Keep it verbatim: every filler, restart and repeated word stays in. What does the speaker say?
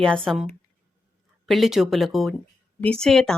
వ్యాసం, పెళ్లి చూపులకు, నిశ్చయ.